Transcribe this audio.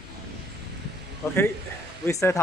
Okay, we set